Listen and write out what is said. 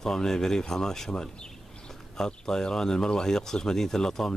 اللطامنة بريف حماة الشمالي. الطيران المروحي يقصف مدينة اللطامنة.